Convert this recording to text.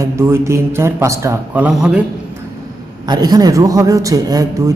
1 2 3 4 5টা কলাম হবে। আর এখানে রো হবে হচ্ছে 1 2।